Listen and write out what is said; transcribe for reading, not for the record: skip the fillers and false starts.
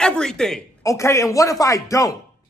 Everything. Okay, and what if I don't?